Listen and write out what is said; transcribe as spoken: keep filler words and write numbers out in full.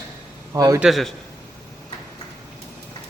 হ্যাঁ, ওইটা শেষ।